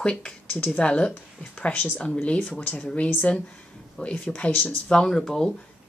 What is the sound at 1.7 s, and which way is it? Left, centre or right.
Speech, left.